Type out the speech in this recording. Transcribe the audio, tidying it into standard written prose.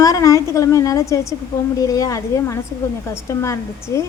வாரம் ஞாயிற்றுக்கிழமை என்னால் சர்ச்சுக்கு போக முடியலையா, அதுவே மனசுக்கு கொஞ்சம் கஷ்டமாக இருந்துச்சு.